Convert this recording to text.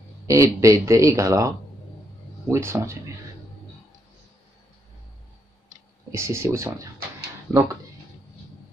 Et BD égale à 8 cm. Ici c'est 8 cm. Donc.